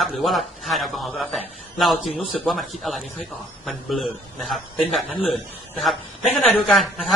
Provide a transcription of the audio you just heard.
หรือว่าเราทานแอลกอฮอล์ก็แล้วแต่ เราจึงรู้สึกว่ามันคิดอะไรไม่ค่อยออก มันเบลอนะครับ เป็นแบบนั้นเลยนะครับ ในขณะเดียวกันนะครับ